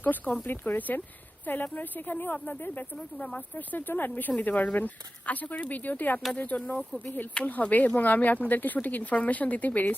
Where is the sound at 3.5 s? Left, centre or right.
Left.